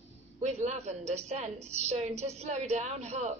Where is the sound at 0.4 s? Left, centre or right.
Right.